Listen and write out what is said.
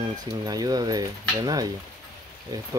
Sin ayuda de nadie. Esto.